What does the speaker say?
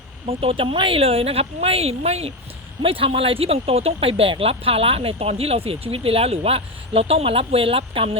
บางโตจะไม่เลยนะครับ ไม่ทำอะไรที่บางโตต้องไปแบกรับภาระในตอนที่เราเสียชีวิตไปแล้ว หรือว่าเราต้องมารับเวรรับกรรมใน